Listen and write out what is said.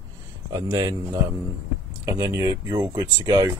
And then you're all good to go.